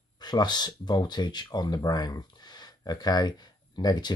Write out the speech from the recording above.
Plus voltage on the brown. Okay, negative.